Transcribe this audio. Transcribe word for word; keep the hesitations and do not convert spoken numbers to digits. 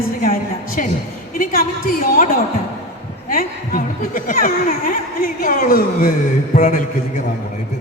കാര്യമില്ല. ശരി, ഇനി coming to your daughter. ഏ അവള് കുഞ്ഞാണ്. ഏ? അവള് ഇപ്പോഴാണ് L K G കയറാൻ പോണത്.